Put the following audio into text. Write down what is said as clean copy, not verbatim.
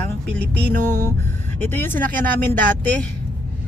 Pilipino. Ito yung sinakyan namin dati.